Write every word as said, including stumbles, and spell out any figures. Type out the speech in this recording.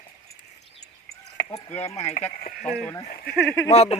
พบเกลือมาให้จักสองตัวนะ มา